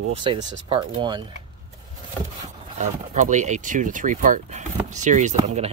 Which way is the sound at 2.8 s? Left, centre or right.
Right.